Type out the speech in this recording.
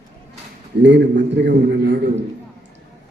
నేను మంత్రిగా ఉన్ననాడు.